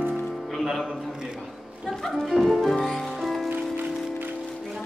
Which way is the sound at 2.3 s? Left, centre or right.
Centre.